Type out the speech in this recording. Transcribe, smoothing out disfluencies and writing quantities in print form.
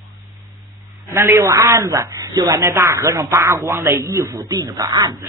那里有案子，就把那大和尚扒光了衣服钉到案子。